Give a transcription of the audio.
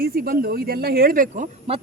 DC ಬಂದು ಇದೆಲ್ಲ ಹೇಳಬೇಕು. ಮತ್ತೆ.